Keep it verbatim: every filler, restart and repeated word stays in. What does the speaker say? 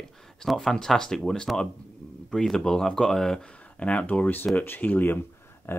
It's not a fantastic one, it's not a breathable. I've got a, an Outdoor Research Helium.